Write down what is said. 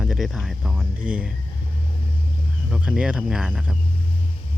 จะได้ถ่ายตอนที่ รถคันนี้ทำงานนะครับ